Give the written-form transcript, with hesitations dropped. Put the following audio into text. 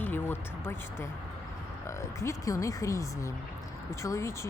От, бачите, квітки у них різні. У чоловічій